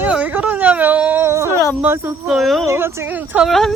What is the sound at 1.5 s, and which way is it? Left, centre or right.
Speech, centre.